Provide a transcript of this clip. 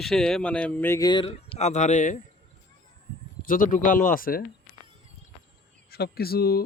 সে মানে মেঘের আধারে যতটুকু আলো আছে সব কিছু।